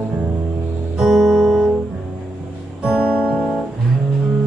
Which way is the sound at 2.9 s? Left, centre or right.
Centre.